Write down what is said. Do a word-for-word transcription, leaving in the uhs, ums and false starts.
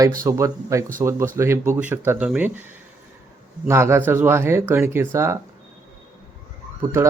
वाईफसोबत, बायकोसोबत बसलो. हे बघू शकता तुम्ही, नागाचा जो आहे कणकेचा पुतळा.